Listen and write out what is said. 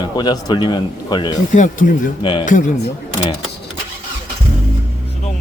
꽂아서 돌리면 걸려요. 그냥 돌리면 돼요? 네. 그냥 돌리면 돼요? 네. 수동.